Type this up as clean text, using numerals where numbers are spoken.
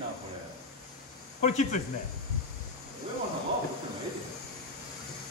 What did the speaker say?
これきついですね。上山さんは。